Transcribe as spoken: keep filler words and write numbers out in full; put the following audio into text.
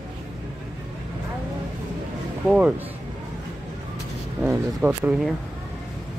Of course. All right, let's go through here.